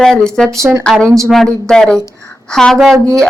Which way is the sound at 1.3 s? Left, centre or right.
Centre.